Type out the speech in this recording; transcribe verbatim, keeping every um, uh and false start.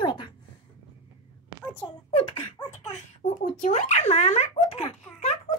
Это? Утенок. Утка. Утка. У утенка мама утка. Как